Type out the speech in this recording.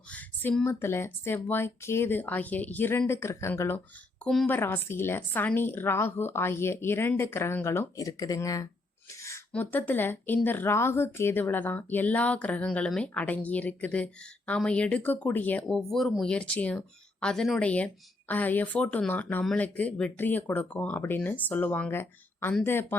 சிம்மத்தில் செவ்வாய் கேது ஆகிய 2 கிரகங்களும், கும்ப ராசியில் சனி ராகு ஆகிய 2 கிரகங்களும் இருக்குதுங்க. மொத்தத்தில் இந்த ராகு கேதுவில் தான் எல்லா கிரகங்களுமே அடங்கி இருக்குது. நாம் எடுக்கக்கூடிய ஒவ்வொரு முயற்சியும் அதனுடைய எஃபோர்ட்டும் தான் நம்மளுக்கு வெற்றியை கொடுக்கும் அப்படின்னு சொல்லுவாங்க. அந்த.